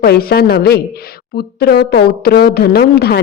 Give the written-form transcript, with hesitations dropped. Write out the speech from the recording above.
पैसा नव्हे, पुत्र पौत्र धनम.